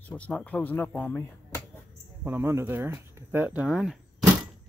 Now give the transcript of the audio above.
So it's not closing up on me when I'm under there. Get that done.